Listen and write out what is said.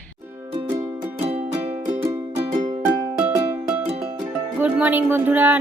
Good morning বন্ধুরা।